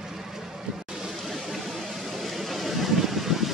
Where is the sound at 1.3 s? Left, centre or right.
Centre.